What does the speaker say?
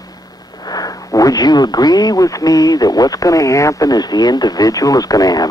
Would you agree with me that what's going to happen is the individual is going to have